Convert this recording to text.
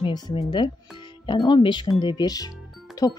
mevsiminde. Yani 15 günde bir.